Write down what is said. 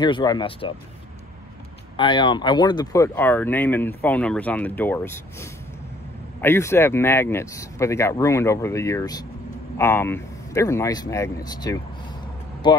Here's where I messed up. I wanted to put our name and phone numbers on the doors. I used to have magnets, but they got ruined over the years. They were nice magnets too. But